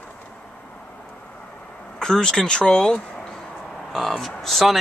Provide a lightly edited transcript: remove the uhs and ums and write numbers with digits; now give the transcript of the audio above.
Cruise control, sun